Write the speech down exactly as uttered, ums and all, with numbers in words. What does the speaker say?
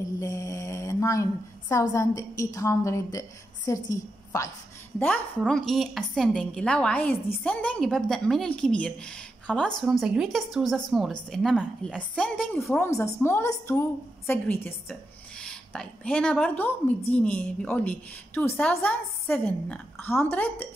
ال تسعة آلاف وثمانمية وخمسة وثلاثين. ده from إيه؟ Ascending. لو عايز descending ببدأ من الكبير، خلاص، from the greatest to the smallest، إنما ال ascending from the smallest to the greatest. طيب، هنا برضو مديني بيقول لي ألفين وسبعمية.